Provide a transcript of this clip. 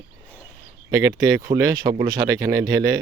Packet থেকে খুলে সবগুলো সার এখানে ঢেলে।